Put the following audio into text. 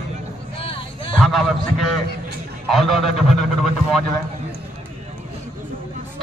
ढांगाम FC के allrounder defender के रूप में मौजूद है।